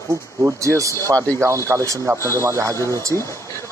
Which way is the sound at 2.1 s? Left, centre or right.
Left.